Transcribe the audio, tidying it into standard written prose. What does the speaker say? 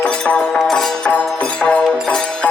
(no speech)